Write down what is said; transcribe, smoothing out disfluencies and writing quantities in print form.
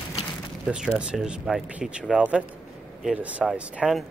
This dress is by Peach Velvet. It is size 10.